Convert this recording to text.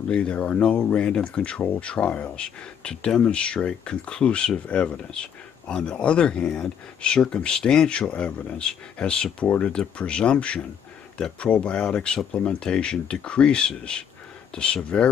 There are no random controlled trials to demonstrate conclusive evidence. On the other hand, circumstantial evidence has supported the presumption that probiotic supplementation decreases the severity.